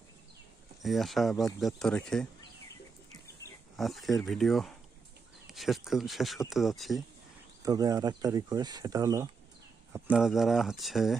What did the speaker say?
এই আশাবাদ ব্যক্ত রেখে আজকের ভিডিও শেষ করতে যাচ্ছি। তবে আর একটা রিকোয়েস্ট, সেটা হলো আপনারা যারা হচ্ছে।